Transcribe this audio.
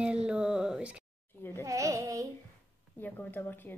Och vi ska ljudet. Hej. Jag kommer ta bort ljudet.